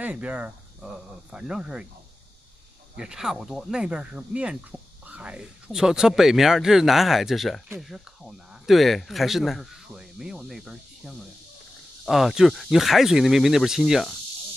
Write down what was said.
那边反正是也差不多。那边是面冲海，冲从北面，这是南海，这是。这是靠南。对，还是南。水没有那边清亮。啊，就是你海水那边没那边清净。